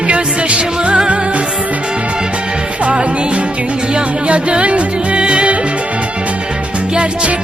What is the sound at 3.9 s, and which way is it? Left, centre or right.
Music, right.